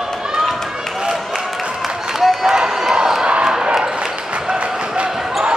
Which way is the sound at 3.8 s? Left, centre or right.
Right.